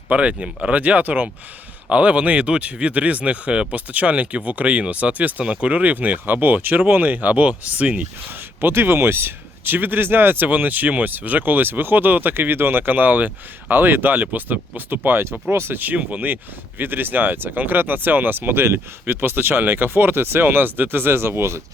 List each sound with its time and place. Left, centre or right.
0.1 s speech: centre; by 15.8 s right
15.8 s speech: right